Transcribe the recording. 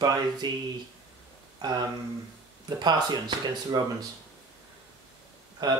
By the Parthians against the Romans.